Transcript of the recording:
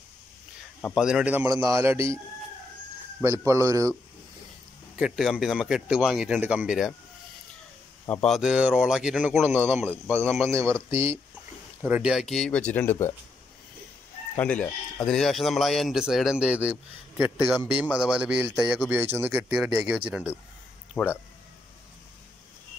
അപ്പോൾ അതിനുവേണ്ടി നമ്മൾ 4 അടി വലിപ്പമുള്ളൊരു കെട്ട് കമ്പി നമ്മൾ കെട്ട് വാങ്ങിയിട്ടുണ്ട് കമ്പിരെ. അപ്പോൾ അത് റോളാക്കിയിട്ടാണ് കൊണ്ടുവന്നത് നമ്മൾ. അപ്പോൾ അത് നമ്മൾ നിവർത്തി റെഡിയാക്കി വെച്ചിട്ടുണ്ട് ഇപ്പോൾ, കണ്ടില്ലേ. അതിനുശേഷം നമ്മൾ ആ എൻഡ് സൈഡ് എന്ത് ചെയ്ത് കെട്ട് കമ്പിയും അതേപോലെ വീൽ ടൈയൊക്കെ ഉപയോഗിച്ചൊന്ന് കെട്ടി റെഡിയാക്കി വെച്ചിട്ടുണ്ട് ഇവിടെ.